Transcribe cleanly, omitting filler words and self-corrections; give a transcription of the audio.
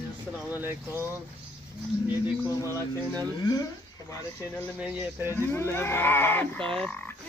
अस्सलाम वालेकुम। ये देखो हमारा चैनल, हमारे चैनल में ये फ्रेजी बुल है, हमारा फार्म का है।